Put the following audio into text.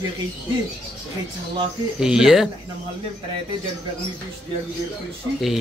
غيديه غيتهلا فيه. حنا مهلين traité ديال ال vermifuge ديالو ديال كلشي.